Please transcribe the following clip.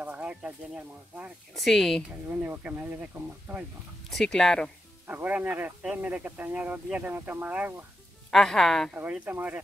Trabajar, que viene a almorzar. Que Sí. Es lo único que me dice cómo estoy, ¿no? Sí, claro. Ahora me arresté, mire que tenía 2 días de no tomar agua. Ajá. Ahorita me.